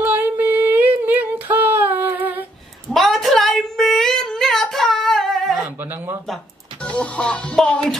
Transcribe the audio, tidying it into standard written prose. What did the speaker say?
លៃមាននាងថែ បើថ្លៃមានអ្នកថែ ប៉ុណ្ណឹងមក បង។